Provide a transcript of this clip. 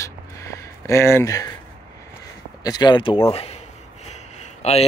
And it's got a door. I